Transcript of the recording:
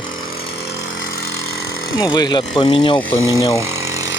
Ну, вигляд поміняв, поміняв.